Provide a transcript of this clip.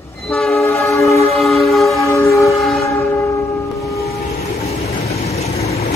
(no speech)